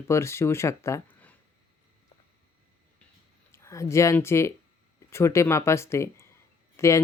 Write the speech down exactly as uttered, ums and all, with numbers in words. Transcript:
Purse शिवू शकता. ज्यांचे छोटे माप असते. त्यां.